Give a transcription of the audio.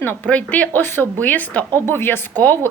Пройти особисто обов'язкову.